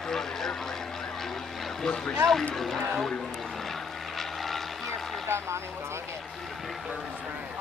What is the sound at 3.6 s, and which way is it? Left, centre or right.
Vehicle, centre.